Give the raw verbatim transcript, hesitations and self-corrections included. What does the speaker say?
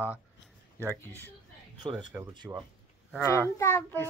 Jakiś. Córeczka wróciła. A, Dzień dobry.